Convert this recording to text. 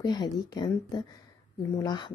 هذه كانت الملاحظة.